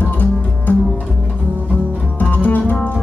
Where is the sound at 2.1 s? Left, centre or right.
Left.